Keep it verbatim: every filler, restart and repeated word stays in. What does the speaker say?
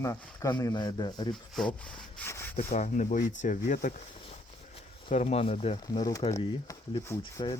Тканина йде ріпстоп, така не боїться веток. Карман іде на рукаві, ліпучка.